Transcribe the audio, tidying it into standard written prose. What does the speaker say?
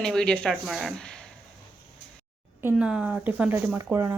Video start ಮಾಡೋಣ. ಇನ್ನು tiffin ready ಮಾಡ್ಕೊಳ್ಳೋಣ.